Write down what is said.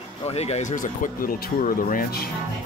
Oh, hey guys, here's a quick little tour of the ranch.